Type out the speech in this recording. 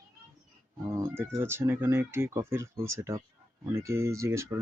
দেখতে পাচ্ছেন এখানে একটি কফির full set up. অনেকেই জিজ্ঞেস করেন।